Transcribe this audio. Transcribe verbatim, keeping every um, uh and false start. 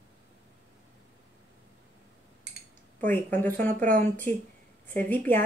Poi quando sono pronti, se vi piace,